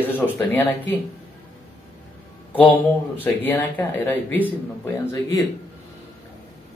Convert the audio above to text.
Se sostenían aquí? ¿Cómo seguían acá? Era difícil, no podían seguir.